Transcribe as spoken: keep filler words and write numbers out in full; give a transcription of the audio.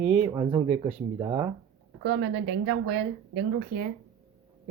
완성될 것입니다. 그러면은 냉장고에 냉동실에.